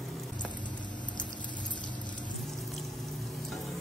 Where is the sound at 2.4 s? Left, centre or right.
Centre.